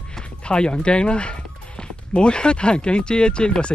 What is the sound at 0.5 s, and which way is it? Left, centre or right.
Speech, left.